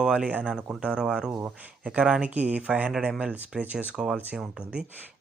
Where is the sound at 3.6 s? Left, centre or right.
Right.